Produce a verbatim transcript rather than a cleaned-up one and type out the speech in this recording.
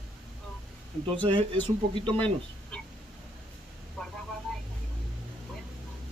Entonces es un poquito menos. Guarda, guarda.